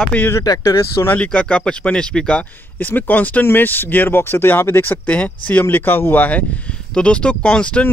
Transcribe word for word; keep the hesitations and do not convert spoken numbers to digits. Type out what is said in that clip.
यहाँ पे ये जो ट्रैक्टर है सोनालिका का पचपन एच पी का, इसमें constant mesh gear box है। तो यहाँ पे देख सकते हैं सी एम लिखा हुआ है। तो दोस्तों कांस्टेंट।